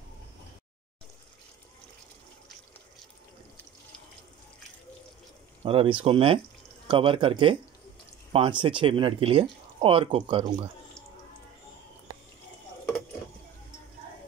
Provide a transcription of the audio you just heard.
और अब इसको मैं कवर करके 5 से 6 मिनट के लिए और कुक करूँगा।